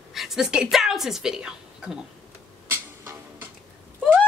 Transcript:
So let's get down to this video. Come on. Woo!